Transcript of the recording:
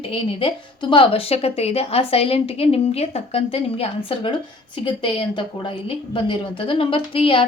ಏನಿದೆ, ತುಂಬ ಅವಶ್ಯಕತೆ ಇದೆ. ಆ ಸೈಲೆಂಟ್ಗೆ ನಿಮಗೆ ತಕ್ಕಂತೆ ನಿಮಗೆ ಆನ್ಸರ್ಗಳು ಸಿಗುತ್ತೆ ಅಂತ ಕೂಡ ಇಲ್ಲಿ ಬಂದಿರುವಂಥದ್ದು. ನಂಬರ್ 3 ಯಾರು?